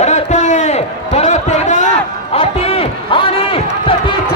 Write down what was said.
लढत आहे. परत एकदा अति आणि तती.